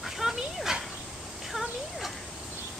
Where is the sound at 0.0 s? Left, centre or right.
Centre.